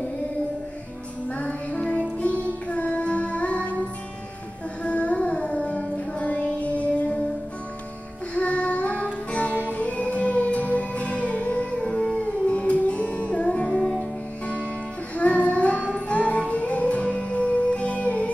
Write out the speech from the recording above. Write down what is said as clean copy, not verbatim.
Till my heart becomes a home for you, a home for you, Lord, a home for you.